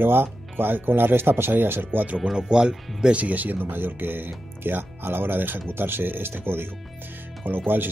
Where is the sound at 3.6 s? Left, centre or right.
Right.